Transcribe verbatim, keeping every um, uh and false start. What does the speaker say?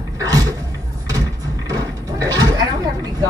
What the heck? I don't have any.